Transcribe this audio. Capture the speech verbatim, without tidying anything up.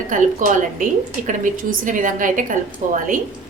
కలుపుకోవాలండి. ఇక్కడ మీరు చూసిన విధంగా అయితే కలుపుకోవాలి.